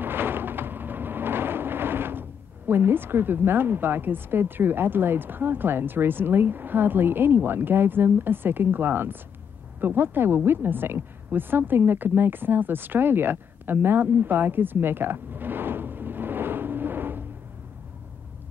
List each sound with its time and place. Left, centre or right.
0.0 s vehicle: right
2.7 s a woman's voice: right